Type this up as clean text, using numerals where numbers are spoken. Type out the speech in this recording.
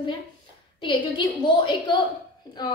हैं, ठीक है, क्योंकि वो एक।